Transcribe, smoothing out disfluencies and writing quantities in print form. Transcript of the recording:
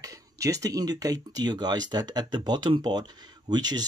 Just to indicate to you guys that at the bottom part, which is